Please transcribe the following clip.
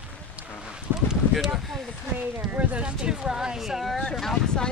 Good one. The crater. Where those two rocks are outside.